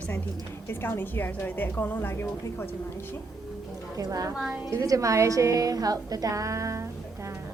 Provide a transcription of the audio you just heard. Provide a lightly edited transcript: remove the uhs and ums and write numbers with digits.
ထိ discount တွေရှိရဆိုတော့အကုန်လုံးလာခဲ့ဖို့ဖိတ်ခေါ်ချင်ပါတယ်ရှင်။ ကဲပါကျေးဇူးတင်ပါတယ်ရှင်ဟုတ်တတာတာ။